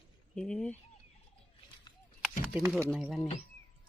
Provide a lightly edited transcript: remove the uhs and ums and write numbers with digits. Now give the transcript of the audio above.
เอ๊ะ เต็มรถไหนวันนี้